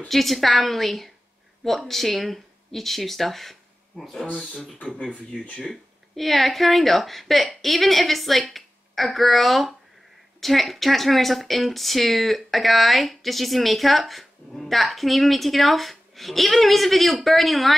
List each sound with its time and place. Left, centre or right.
0.1 s speech: centre
4.3 s speech: centre
4.9 s speech: left
5.7 s a woman's voice: centre